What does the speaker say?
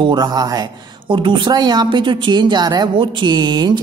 हो रहा है। और दूसरा यहाँ पे जो चेंज आ रहा है वो चेंज।